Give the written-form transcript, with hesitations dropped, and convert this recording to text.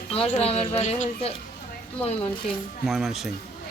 আমার গ্রামের বাড়ি হয়েছে ময়মনসিংহ। ময়মনসিংহ।